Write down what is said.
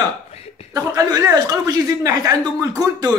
الآخر قال له علاش؟ قال له باش يزيدنا حيت عندهم ال compteur.